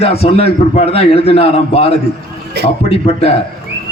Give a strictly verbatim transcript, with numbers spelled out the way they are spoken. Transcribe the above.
சொன்னதுக்கு பிற்பாடு தான் எழுதினாராம் பாரதி. அப்படிப்பட்ட.